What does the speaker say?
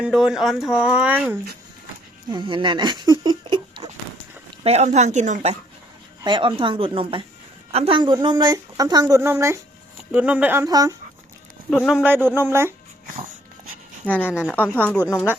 โดนออมทอง เห็นนั่นนะ ไปออมทองกินนมไป ไปออมทองดูดนมไป ออมทองดูดนมเลยออมทองดูดนมเลย ดูดนมเลยออมทอง ดูดนมเลยดูดนมเลย นั่นนั่นนั่นออมทองดูดนมละ